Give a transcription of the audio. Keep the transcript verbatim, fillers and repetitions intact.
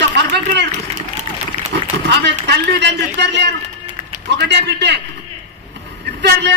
Perfect నడిపిస్తుంది. ఆమె తల్లి తండ్రి ఇద్దరు లేరు, ఒకటే బిడ్డే, ఇద్దరు లేరు.